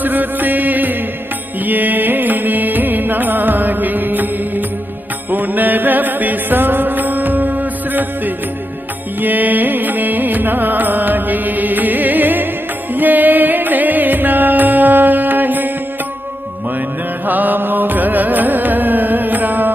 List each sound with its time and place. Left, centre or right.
0.0 s music: right
17.2 s music: right